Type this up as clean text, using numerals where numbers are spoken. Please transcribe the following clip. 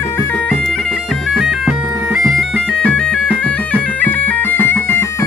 (no speech)